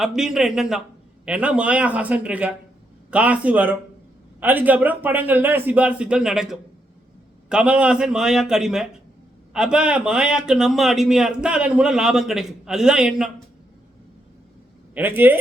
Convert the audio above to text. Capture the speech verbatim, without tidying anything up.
அப்படின்ற எண்ணம் தான். ஏன்னா மாயா ஹாசன் இருக்கார், காசு வரும், அதுக்கப்புறம் படங்களில் சிபாரிசுகள் நடக்கும். கமல்ஹாசன் மாயாக்கு அடிமை. அப்போ மாயாக்கு நம்ம அடிமையாக இருந்தால் அதன் மூலம் லாபம் கிடைக்கும். அதுதான் எண்ணம் எனக்கு.